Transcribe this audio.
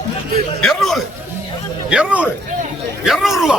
200 200 200 ரூபா.